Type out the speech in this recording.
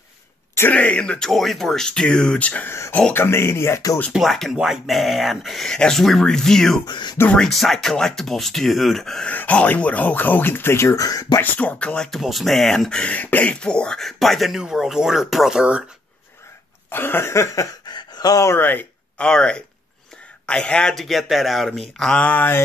Today in the Toyverse, dudes, Hulkamaniac goes black and white, man, as we review the Ringside Collectibles, dude. Hollywood Hulk Hogan figure by Storm Collectibles, man. Paid for by the New World Order, brother. All right. I had to get that out of me. I